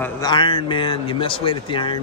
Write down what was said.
The Iron Man, you mess weight at the Iron.